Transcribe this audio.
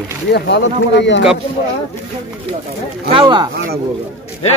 ये हालत हो गई है। कब क्या हुआ?